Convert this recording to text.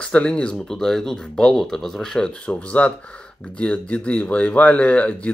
К сталинизму туда идут, в болото, возвращают все взад, где деды воевали,